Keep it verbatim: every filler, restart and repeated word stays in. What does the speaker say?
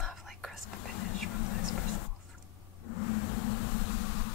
Lovely crisp finish from those bristles.